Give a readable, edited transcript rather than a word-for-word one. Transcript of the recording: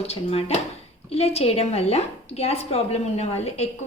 అనమాట. ఇలా చేయడం వల్ల గ్యాస్ ప్రాబ్లం ఉన్న వాళ్ళు ఎక్కువ.